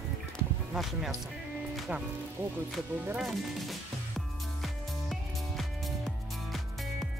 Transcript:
Наше мясо. Так, луковицу это убираем.